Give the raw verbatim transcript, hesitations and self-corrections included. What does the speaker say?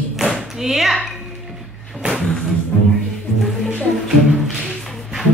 Ja.